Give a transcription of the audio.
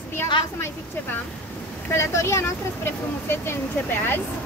Bia, vreau să mai zic ceva. Călătoria noastră spre frumusețe începe azi.